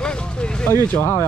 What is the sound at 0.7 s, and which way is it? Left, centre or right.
Speech, left.